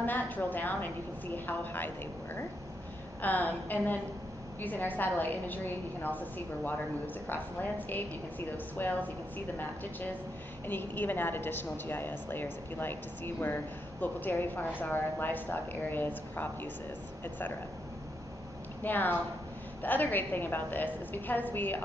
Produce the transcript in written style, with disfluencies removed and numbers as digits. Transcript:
On that, drill down and you can see how high they were. And then using our satellite imagery, you can also see where water moves across the landscape. You can see those swales, you can see the map ditches, and you can even add additional GIS layers if you like to see where local dairy farms are, livestock areas, crop uses, et cetera. Now, the other great thing about this is because we